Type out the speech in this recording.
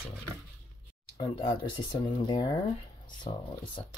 And other seasoning there. So it's a